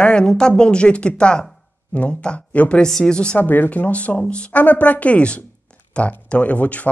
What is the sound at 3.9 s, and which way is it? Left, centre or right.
Speech, left.